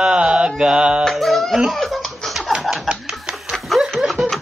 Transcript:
Gagal.